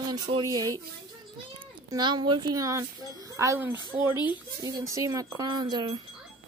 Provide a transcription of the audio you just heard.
Island 48. Now I'm working on Island 40. You can see my crowns are.